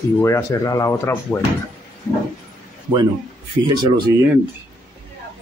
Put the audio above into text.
Y voy a cerrar la otra puerta. Bueno, fíjese lo siguiente.